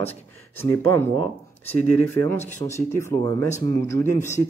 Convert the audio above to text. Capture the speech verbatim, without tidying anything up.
Ce n'est pas moi, c'est des références qui sont citées في l'O M S, موجودين في.